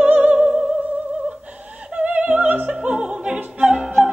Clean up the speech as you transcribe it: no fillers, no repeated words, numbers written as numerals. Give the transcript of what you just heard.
Ja, komisch.